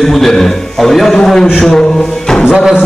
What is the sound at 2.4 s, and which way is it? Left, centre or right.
Music, centre.